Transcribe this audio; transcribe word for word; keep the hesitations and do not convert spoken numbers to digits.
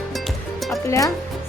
आपल्या.